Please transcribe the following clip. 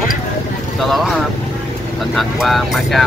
Sau đó hình thành qua Macau.